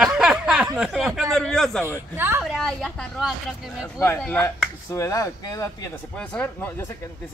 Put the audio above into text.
No se ponga nerviosa, güey. No, hombre, ay, ya está roja, creo que me puse. Vaya, su edad, ¿qué edad tiene? ¿Se puede saber? No, yo sé que dice.